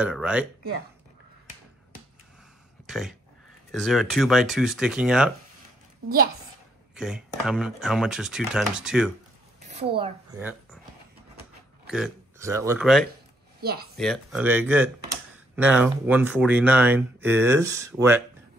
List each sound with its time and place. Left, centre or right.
0.0 s speech: centre
2.9 s speech: centre
6.0 s a woman's voice: centre
7.0 s speech: centre
9.7 s speech: centre
11.9 s speech: centre
13.6 s a woman's voice: right
13.9 s speech: centre